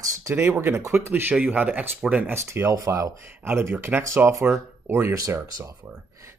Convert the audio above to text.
Today we're going to quickly show you how to export an STL file out of your Connect software or your CEREC software.